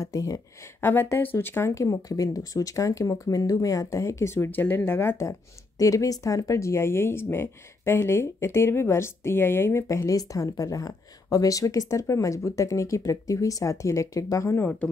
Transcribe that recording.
आते हैं। अब आता है सूचकांक के मुख्य बिंदु। सूचकांक के मुख्य बिंदु में आता है कि स्विट्जरलैंड लगातार 13वें स्थान पर जीआईआई में पहले 13वें वर्ष जीआईआई में पहले स्थान पर रहा और वैश्विक स्तर पर मजबूत तकनीकी प्रगति हुई। साथ ही इलेक्ट्रिक वाहनों,